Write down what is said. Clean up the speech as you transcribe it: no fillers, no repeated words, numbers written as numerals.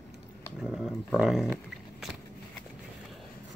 Bryant.